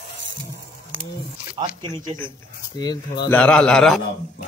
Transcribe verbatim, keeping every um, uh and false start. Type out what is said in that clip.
आग के नीचे से तेल थोड़ा लारा लारा।